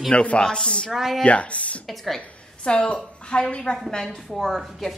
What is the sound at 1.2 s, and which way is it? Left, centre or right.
Speech, left.